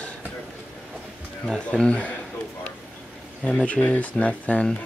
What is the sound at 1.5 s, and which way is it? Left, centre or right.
Speech, centre.